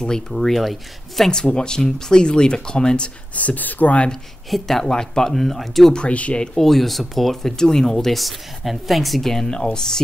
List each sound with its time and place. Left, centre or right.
0.3 s speech: centre
1.3 s speech: left
3.3 s speech: left
4.5 s speech: centre
5.9 s speech: left
6.6 s speech: centre
7.5 s speech: centre
8.2 s speech: centre
9.5 s speech: centre